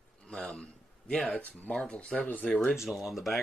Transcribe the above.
Yeah, it's Marvel's. That was the original on the back.